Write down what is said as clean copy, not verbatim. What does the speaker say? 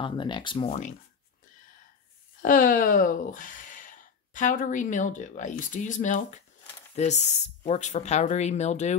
on the next morning. Oh, powdery mildew. I used to use milk. This works for powdery mildew.